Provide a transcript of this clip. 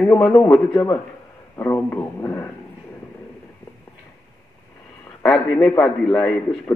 Niku manu mboten jamaah rombongan. Artinya fadilah itu.